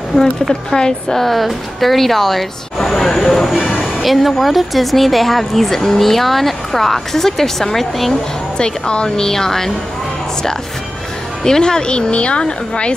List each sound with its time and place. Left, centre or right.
0.1 s a woman's voice: centre
0.7 s a woman's voice: centre
8.5 s a woman's voice: left
11.4 s speech: centre